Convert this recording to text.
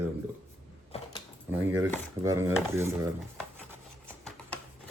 உண்டு. ஆனால் இங்கே இருக்கு பாருங்க, எப்படி என்று பாருங்க.